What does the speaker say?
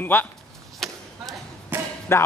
Quá. Đảo.